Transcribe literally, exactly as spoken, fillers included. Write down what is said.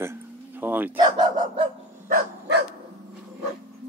저 밑에.